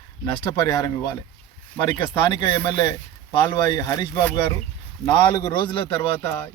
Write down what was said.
నష్టపరిహారం ఇవ్వాలి. మరి ఇక స్థానిక ఎమ్మెల్యే పాల్వాయి హరీష్ బాబు గారు 4 రోజుల తర్వాత